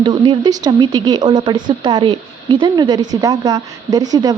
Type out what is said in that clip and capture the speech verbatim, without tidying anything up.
ಒಂದು ನಿರ್ದಿಷ್ಟ ಮಿತಿಗೆ ಒಳಪಡಿಸುತ್ತಾರೆ. ಇದನ್ನು ಧರಿಸಿದಾಗ ಧರಿಸಿದವ.